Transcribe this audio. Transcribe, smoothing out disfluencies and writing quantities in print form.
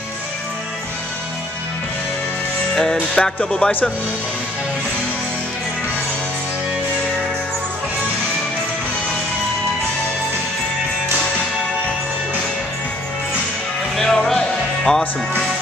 And back double bicep. Coming in all right. Awesome.